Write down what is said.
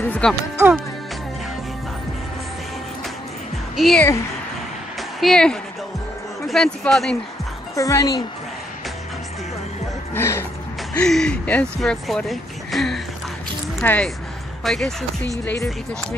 Let's go. Oh. Here. Here. My pants are falling for running. Yes, for a quarter. Alright. Well, I guess we'll see you later because she's